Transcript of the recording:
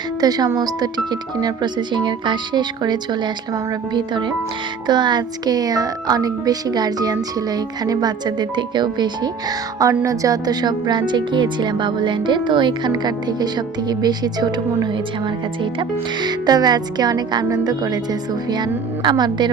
তো সমস্ত টিকিট কেনার প্রসেসিংয়ের কাজ শেষ করে চলে আসলাম আমরা ভিতরে। তো আজকে অনেক বেশি গার্জিয়ান ছিল এখানে, বাচ্চাদের থেকেও বেশি। অন্য যত সব ব্রাঞ্চে গিয়েছিলাম বাবুল্যান্ডে, তো এখানকার থেকে সব থেকে বেশি ছোট মনে হয়েছে আমার কাছে এটা। তবে আজকে অনেক আনন্দ করেছে সুফিয়ান, আমাদের।